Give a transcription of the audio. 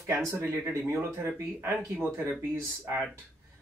Cancer-related immunotherapy and chemotherapies at